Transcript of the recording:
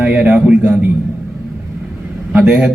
രാഹുൽ ഗാന്ധി അദ്ദേഹം.